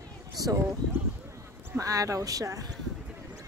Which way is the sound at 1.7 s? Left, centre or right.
Right.